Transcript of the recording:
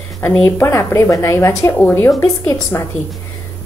અને એ પણ આપણે બનાવ્યા છે ઓરિયો બિસ્કિટ્સમાંથી.